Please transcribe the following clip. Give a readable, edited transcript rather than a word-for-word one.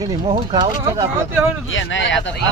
એમાં હું ખાવું છે કે આપણે? એ નહીં, આ તો.